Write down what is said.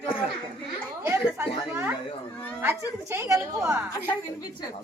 ఏమి సందీప? అచ్చింది చేయగలుగు. అట్లా వినిపించదు.